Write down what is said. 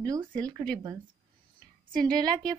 Blue silk ribbons. Cinderella के।